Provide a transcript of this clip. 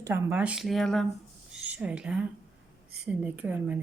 Buradan başlayalım. Şöyle sizin de görmeniz.